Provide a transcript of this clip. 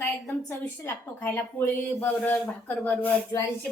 एकदम चविष्ट लागतो खायला, पोळी बरोबर, भाकर बरोबर, ज्वारीची.